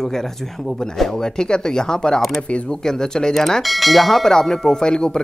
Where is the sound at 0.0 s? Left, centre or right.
Centre.